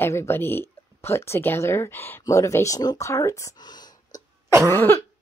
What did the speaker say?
Everybody put together motivational cards.